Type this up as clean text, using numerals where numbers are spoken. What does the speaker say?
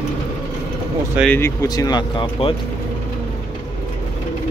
O să ridic puțin la capăt.